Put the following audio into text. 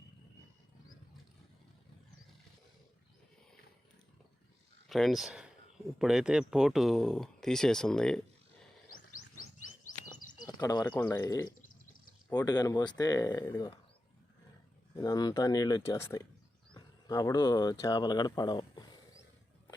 Friends, ఇప్పుడైతే పోటు తీసేసింది, అక్కడ వరకు ఉన్నాయి. పోటు కానీ పోస్తే ఇదిగో ఇదంతా నీళ్ళు వచ్చేస్తాయి. అప్పుడు చేపలు కూడా పడవు.